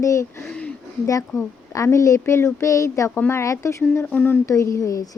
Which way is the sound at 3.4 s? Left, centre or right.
Left.